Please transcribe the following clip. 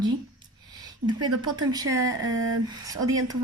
I dopiero potem się zorientowałem.